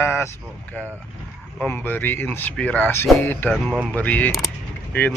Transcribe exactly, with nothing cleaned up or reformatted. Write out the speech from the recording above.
Semoga memberi inspirasi dan memberi.